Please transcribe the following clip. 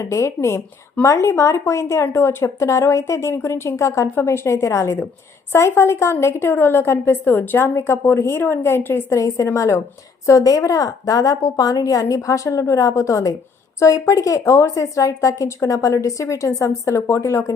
డేట్ని మళ్ళీ మారిపోయింది అంటూ చెప్తున్నారు. అయితే దీని గురించి ఇంకా కన్ఫర్మేషన్ అయితే రాలేదు. సైఫ్ అలీ ఖాన్ నెగిటివ్ రోల్లో కనిపిస్తూ జాన్వీ కపూర్ హీరోయిన్గా ఎంట్రీ ఇస్తున్న ఈ సినిమాలో సో దేవర దాదాపు పాన్ ఇండియా అన్ని భాషల్లోనూ రాబోతోంది. సో ఇప్పటికే ఓవర్సీస్ రైట్ దక్కించుకున్న పలు డిస్ట్రిబ్యూషన్ సంస్థలు పోటీలోకి.